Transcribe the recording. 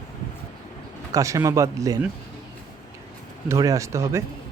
কাশেমাবাদ lane ধরে আসতে হবে।